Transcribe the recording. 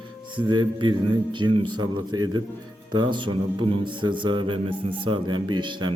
Size birini cin musallatı edip daha sonra bunun size zarar vermesini sağlayan bir işlem.